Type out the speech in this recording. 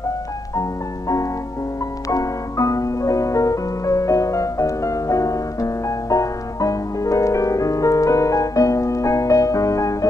(no speech)